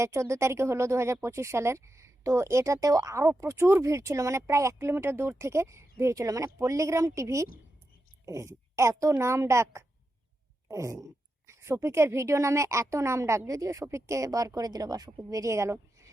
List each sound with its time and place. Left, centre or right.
0.0 s speech: right